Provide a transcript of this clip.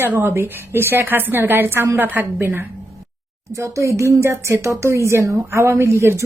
হবে, এই শেখ হাসিনার গায়ের চামড়া থাকবে না। যতই দিন যাচ্ছে ততই যেন আওয়ামী লীগের।